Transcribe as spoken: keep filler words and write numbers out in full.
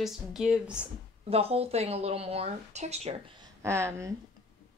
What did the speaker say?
Just gives the whole thing a little more texture. Um,